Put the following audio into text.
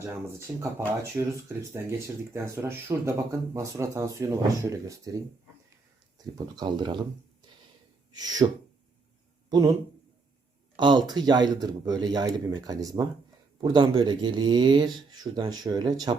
Yapacağımız için kapağı açıyoruz. Klipsten geçirdikten sonra şurada bakın masura tansiyonu var. Şöyle göstereyim. Tripodu kaldıralım. Şu. Bunun altı yaylıdır bu. Böyle yaylı bir mekanizma. Buradan böyle gelir. Şuradan şöyle çap.